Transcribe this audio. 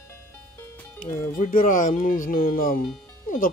Выбираем нужную нам, ну,